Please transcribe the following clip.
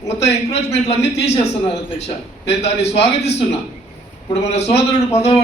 మొత్తం ఎంక్రోచ్మెంట్లు అన్నీ తీసేస్తున్నారు అధ్యక్ష. నేను దాన్ని స్వాగతిస్తున్నా. ఇప్పుడు మన సోదరుడు 10వ.